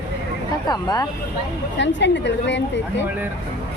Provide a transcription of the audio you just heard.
ಕಾಕಂಬ. ಸಣ್ಣ ಸಣ್ಣದಲ್ಲ ಎಂತ ಐತೆ? ಒಳ್ಳೆ ಇರ್ತದೆ.